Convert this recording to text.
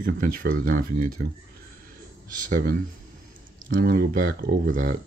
You can pinch further down if you need to. 7. I'm going to go back over that.